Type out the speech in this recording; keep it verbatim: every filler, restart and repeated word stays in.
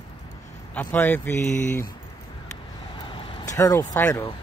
I played the Turtle Fighter.